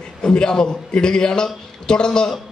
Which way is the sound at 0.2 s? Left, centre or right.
Left.